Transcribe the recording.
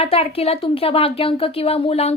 तारखेला तुमच्या भाग्यांक किंवा मुलांक.